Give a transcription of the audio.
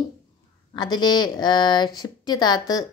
അതിൽ ഷിഫ്റ്റ് താത്ത്.